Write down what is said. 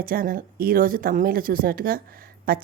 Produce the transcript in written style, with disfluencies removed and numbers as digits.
Channel. ఈరోజు తమ్మీలో చూసినట్టుగా.